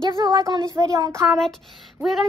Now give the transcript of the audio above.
Give us a like on this video and comment. We're gonna